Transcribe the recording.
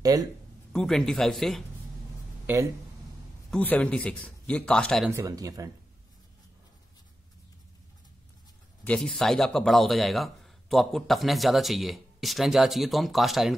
L225 से L276 ये cast iron से बनती है फ्रेंड। जैसी साइज आपका बड़ा होता जाएगा तो आपको टफनेस ज़्यादा चाहिए, स्ट्रेंथ ज़्यादा चाहिए, तो हम कास्ट आयरन।